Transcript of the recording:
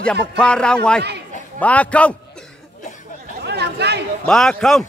Và một pha ra ngoài. 3-0. 3-0.